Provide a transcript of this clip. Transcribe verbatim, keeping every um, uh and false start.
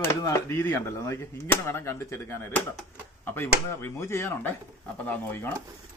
വരുന്ന രീതി കണ്ടല്ലോ, നോക്കി ഇങ്ങനെ വേണം കണ്ടിച്ചെടുക്കാനായിട്ട് കേട്ടോ. അപ്പൊ ഇവിടുന്ന് റിമൂവ് ചെയ്യാനുണ്ടേ. അപ്പൊ ദാ നോക്കിക്കോണം.